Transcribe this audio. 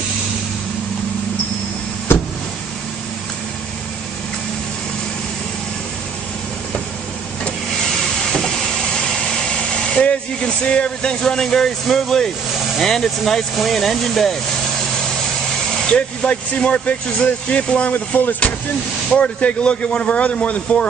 As you can see, everything's running very smoothly, and it's a nice clean engine bay. If you'd like to see more pictures of this Jeep along with a full description, or to take a look at one of our other more than 400